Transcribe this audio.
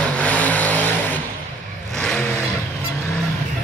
(no speech)